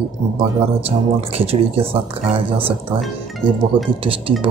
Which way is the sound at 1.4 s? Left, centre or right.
Right.